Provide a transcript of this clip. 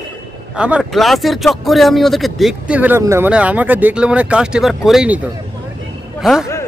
আমার ক্লাসের চক্করে আমি ওদেরকে দেখতে পেলাম না, মানে আমাকে দেখলে মনে হয় কাজটা এবার করেই নিত। হ্যাঁ।